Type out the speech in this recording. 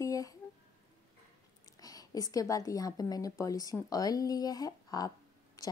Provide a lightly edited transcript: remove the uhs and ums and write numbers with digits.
दिया है। इसके बाद यहाँ पे मैंने पॉलिशिंग ऑयल लिया है, आप।